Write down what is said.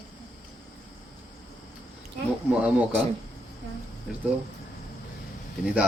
മോക്ക എടുത്തോ. പിന്നെ ഇത്.